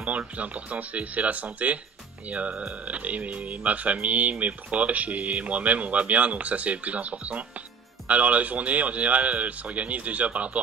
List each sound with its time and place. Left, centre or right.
0.0 s speech: right